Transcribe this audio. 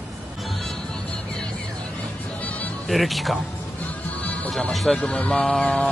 エレキ館お邪魔したいと思いま